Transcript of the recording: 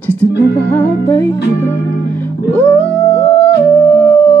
Just another heartbreak. Ooh.